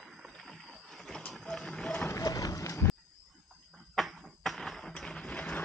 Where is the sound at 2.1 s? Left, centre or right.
Left.